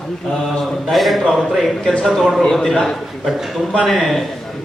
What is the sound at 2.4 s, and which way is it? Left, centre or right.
A man's voice, centre.